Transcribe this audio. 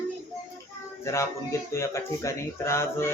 जर आपण गेलतो एका ठिकाणी, तर आज.